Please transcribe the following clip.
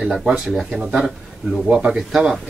En la cual se le hacía notar lo guapa que estaba.